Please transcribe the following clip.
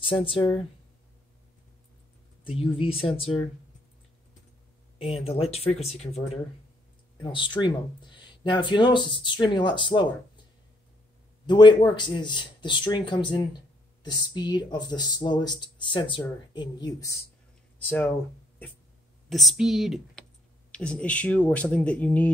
Sensor, the UV sensor, and the light to frequency converter, and I'll stream them. Now, if you notice, it's streaming a lot slower. The way it works is the stream comes in the speed of the slowest sensor in use. So if the speed is an issue or something that you need